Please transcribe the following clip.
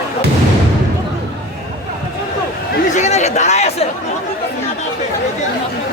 Police এখানে এসে দাঁড়ায় আছে।